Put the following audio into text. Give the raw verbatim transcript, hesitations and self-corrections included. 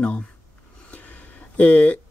No. Eh,